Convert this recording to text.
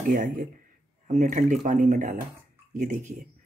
गया ये हमने ठंडे पानी में डाला, ये देखिए।